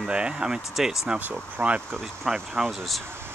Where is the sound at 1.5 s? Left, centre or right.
Right.